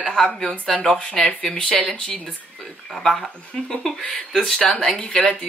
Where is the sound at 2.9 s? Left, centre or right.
Centre.